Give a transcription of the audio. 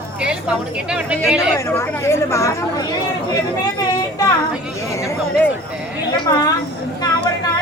கேளுப்பா, உனக்கு என்ன வேணுமோ கேளு. வேணுமா? கேளுமா. எனக்கு எதுவுமே வேண்டாம். ஐயோ, என்னப்பா அப்படி சொல்லிட்ட? இல்லம்மா, நான் ஒரு நாள்.